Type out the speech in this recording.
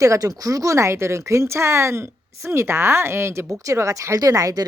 좀 굵은 아이들은 괜찮습니다. 예, 이제 목질화가 잘 된 아이들.